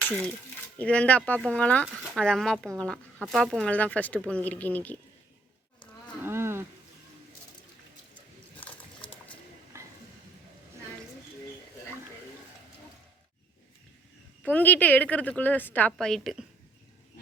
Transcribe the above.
இது வந்து அப்பா பொங்கலாம், அது அம்மா பொங்கலாம். அப்பா பொங்கல் தான் ஃபஸ்ட்டு பொங்கியிருக்கு இன்னைக்கு. பொங்கிட்டு எடுக்கிறதுக்குள்ளே ஸ்டாப் ஆயிட்டு.